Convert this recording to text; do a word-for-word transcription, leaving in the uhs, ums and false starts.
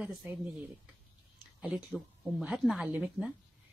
هتسعدني غيرك. قالت له أمهاتنا علمتنا.